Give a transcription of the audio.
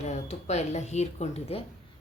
ತುಪ್ಪ ಎಲ್ಲ ಹೀರ್ಕೊಂಡಿದೆ.